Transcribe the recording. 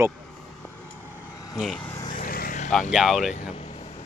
ลบ นี่ บางยาวเลยครับ